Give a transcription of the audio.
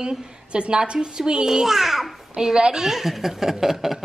So it's not too sweet. Are you ready?